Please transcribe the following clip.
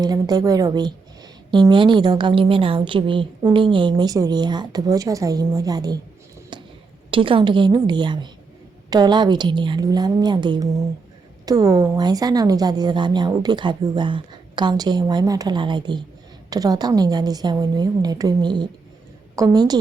လည်းမသဲကွဲတော့ပေ။နီမြန်းနေသောကောင်းကြီးမျက်နှာကိုကြည့်ပြီးဦးလေးငယ်၏မိတ်ဆွေတွေကသဘောကျစွာရယ်မောကြသည်။ဒီကောင်တကယ်နုသေးတာပဲ။တော်လာပြီထင်နေတာလူလားမမြောက်သေးဘူး။သူ့ကိုဝိုင်းစားနောက်နေကြသည့်စကားများကိုဥပေက္ခာပြုကာကောင်းချင်းဝိုင်းမှထွက်လာလိုက်သည်။တော်တော်တောက်နေကြသည့်ဆရာဝန်တွေဟုလည်းတွေးမိ၏။ကိုမင်းကြီး။